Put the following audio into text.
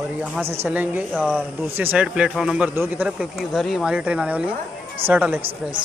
और यहाँ से चलेंगे दूसरी side platform number 2 की तरफ, क्योंकि उधर ही हमारी ट्रेन आने वाली है शटल एक्सप्रेस।